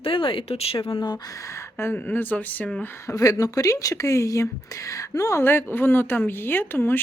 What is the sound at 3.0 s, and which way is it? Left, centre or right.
Speech, left.